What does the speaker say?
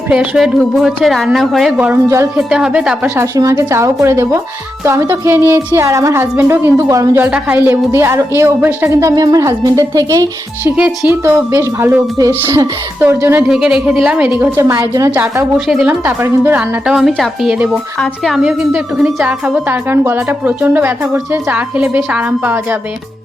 Fresh হয়ে ঢুকবো হচ্ছে রান্নাঘরে, গরম জল খেতে হবে, তারপর শাশুড়িমাকে চাও করে দেবো। তো আমি তো খেয়ে নিয়েছি, আর আমার হাজব্যান্ডও কিন্তু গরম জলটা খাই লেবু দিয়ে। আর এই অভ্যেসটা কিন্তু আমি আমার হাজব্যান্ডের থেকেই শিখেছি, তো বেশ ভালো অভ্যেস। তো ওর জন্য ঢেকে রেখে দিলাম। এদিকে হচ্ছে মায়ের জন্য চাটাও বসিয়ে দিলাম, তারপর কিন্তু রান্নাটাও আমি চাপিয়ে দেবো। আজকে আমিও কিন্তু একটুখানি চা খাবো, তার কারণ গলাটা প্রচণ্ড ব্যথা করছে, চা খেলে বেশ আরাম পাওয়া যাবে।